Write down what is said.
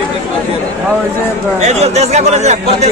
এই যে দেশগা কলেজে।